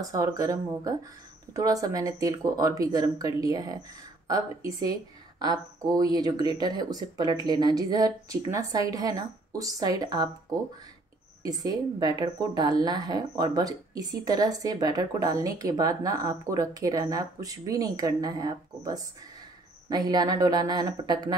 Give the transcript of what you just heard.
सा और गर्म होगा तो थोड़ा सा मैंने तेल को और भी गर्म कर लिया है। अब इसे आपको ये जो ग्रेटर है उसे पलट लेना है। जिधर चिकना साइड है ना उस साइड आपको इसे बैटर को डालना है। और बस इसी तरह से बैटर को डालने के बाद ना आपको रखे रहना, कुछ भी नहीं करना है आपको, बस ना हिलाना डोलाना है ना पटकना।